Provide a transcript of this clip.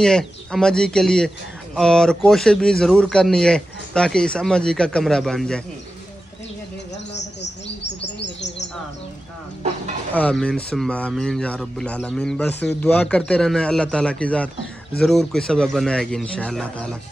है अम्मा जी के लिए और कोशिश भी ज़रूर करनी है ताकि इस अम्मा जी का कमरा बन जाए। आमीन सुम्मा आमीन या रब्बुल आलमीन। बस दुआ करते रहना है, अल्लाह ताला की ज़ात ज़रूर कोई सबब बनाएगी इंशाअल्लाह ताला।